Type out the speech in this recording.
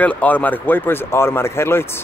Automatic wipers, automatic headlights.